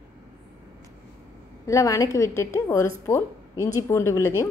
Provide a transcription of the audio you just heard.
நல்லா வணக்கி விட்டுட்டு ஒரு ஸ்பூன் இஞ்சி பூண்டு விழுதையும்.